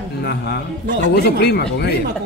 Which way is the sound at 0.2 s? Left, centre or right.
Left.